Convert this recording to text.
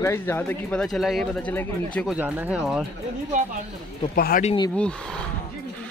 Guys जहाँ तक कि पता चला, ये पता चला कि नीचे को जाना है और तो पहाड़ी नींबू।